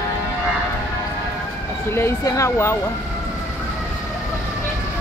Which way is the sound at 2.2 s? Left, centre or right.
Left.